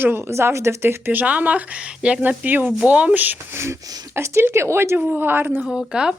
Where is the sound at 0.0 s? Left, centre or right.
Right.